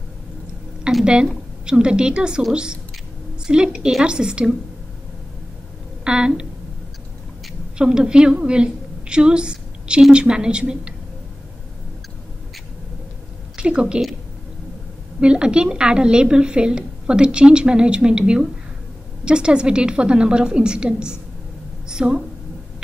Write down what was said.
And then from the data source, select AR system, and from the view we'll choose Change Management. Click OK. We'll again add a label field for the change management view, just as we did for the number of incidents. So